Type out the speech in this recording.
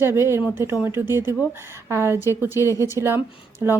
যাবে এর মধ্যে টমেটো দিয়ে দিব, আর যে কুচিয়ে রেখেছিলাম।